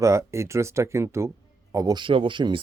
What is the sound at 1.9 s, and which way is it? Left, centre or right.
Speech, right.